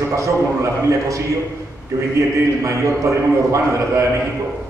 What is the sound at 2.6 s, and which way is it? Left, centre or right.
A man's voice, right.